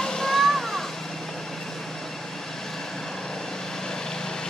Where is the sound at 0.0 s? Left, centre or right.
Centre.